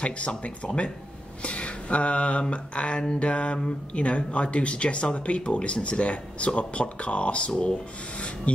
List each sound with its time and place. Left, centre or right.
0.0 s speech: left